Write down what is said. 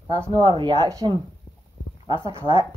That's no a reaction. That's a clip.